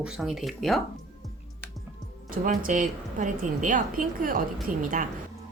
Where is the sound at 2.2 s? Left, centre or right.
Right.